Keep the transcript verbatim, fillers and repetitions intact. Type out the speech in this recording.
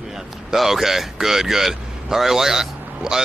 Oh, okay. Good, good. All right. Well, I, I,